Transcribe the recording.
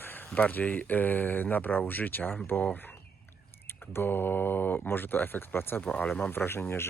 Bardziej nabrał życia, bo może to efekt placebo, ale mam wrażenie, że